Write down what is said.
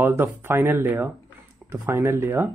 The final layer.